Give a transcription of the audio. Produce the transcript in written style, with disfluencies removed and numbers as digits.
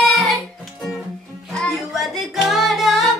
You are the God of